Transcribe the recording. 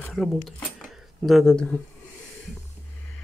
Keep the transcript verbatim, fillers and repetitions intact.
Работай. Да-да-да.